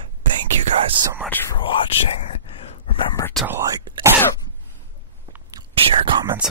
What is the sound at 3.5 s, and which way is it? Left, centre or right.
Whispering, right.